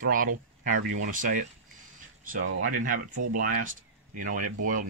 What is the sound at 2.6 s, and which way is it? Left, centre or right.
Speech, right.